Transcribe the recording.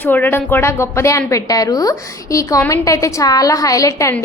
చూడడం కూడా గొప్పదే అని పెట్టారు. ఈ కామెంట్ అయితే చాలా హైలైట్ అండి.